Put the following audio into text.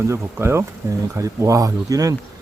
먼저 볼까요? 예, 와, 여기는.